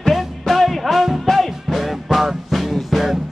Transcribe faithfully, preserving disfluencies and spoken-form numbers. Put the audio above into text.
絶対反対。原発新設。